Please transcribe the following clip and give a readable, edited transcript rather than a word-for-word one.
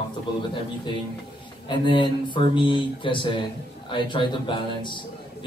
Comfortable with everything. And then for me, kasi, I try to balance.